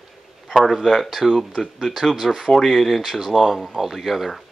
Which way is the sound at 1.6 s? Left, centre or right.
Left.